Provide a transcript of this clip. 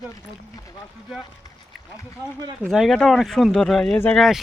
জায়গাটা অনেক সুন্দর। এই জায়গায়।